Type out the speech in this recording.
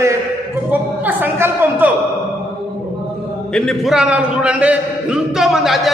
ఒక గొప్ప సంకల్పంతో ఎన్ని పురాణాలు చూడండి, ఎంతో మంది.